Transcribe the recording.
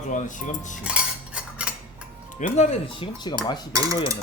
좋아하는 시금치. 옛날에는 시금치가 맛이 별로였는데.